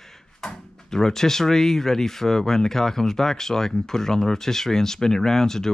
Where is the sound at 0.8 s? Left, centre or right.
Centre.